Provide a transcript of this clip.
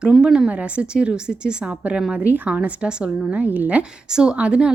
ரொம்ப நம்ம ரசித்து ருசித்து சாப்பிட்ற மாதிரி ஹானஸ்ட்டாக சொல்லணுன்னா இல்லை. ஸோ அதனால.